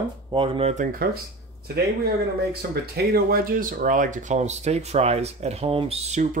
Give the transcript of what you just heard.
Welcome to Earthen Cooks. Today we are going to make some potato wedges, or I like to call them steak fries, at home. Super